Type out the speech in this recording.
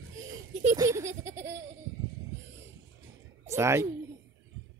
Sai.